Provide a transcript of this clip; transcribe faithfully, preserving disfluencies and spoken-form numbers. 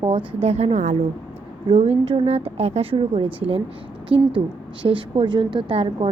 পথ দেখানো আলো। রবীন্দ্রনাথ একা শুরু করেছিলেন, কিন্তু শেষ পর্যন্ত তার।